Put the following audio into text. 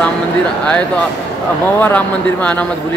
राम मंदिर आए तो महुआ राम मंदिर में आना मत भूलिए।